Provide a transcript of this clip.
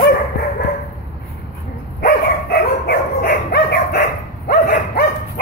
(no speech)